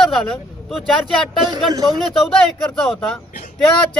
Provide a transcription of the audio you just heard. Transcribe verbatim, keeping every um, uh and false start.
झालं. तो चारशे अठ्ठावीस गट पावणे चौदा एकरचा होता. त्या.